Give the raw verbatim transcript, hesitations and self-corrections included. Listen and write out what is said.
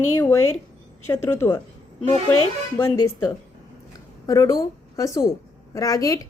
वैर शत्रुत्व. मोकळे बंदिस्त. रडू हसू. रागीट.